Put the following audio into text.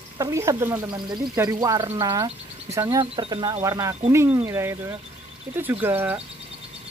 Terlihat teman-teman. Jadi dari warna, misalnya terkena warna kuning gitu, itu juga.